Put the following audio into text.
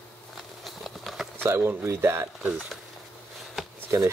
So I won't read that because it's gonna.